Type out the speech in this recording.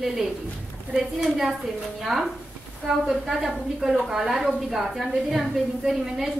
Legii. Reținem de asemenea că autoritatea publică locală are obligația, în vederea încredințării managementului